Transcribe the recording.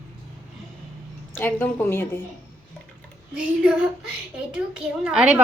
একদম কমিয়ে দে। এইটুকু খেও না। আরে।